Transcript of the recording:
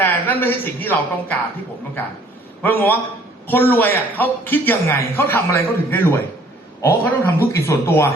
แต่นั่นไม่ใช่สิ่งที่เราต้องการที่ผมต้องการเพราะว่าคนรวยอ่ะเขาคิดยังไงเขาทำอะไรเขาถึงได้รวย อ๋อเขาต้องทำธุรกิจส่วนตัว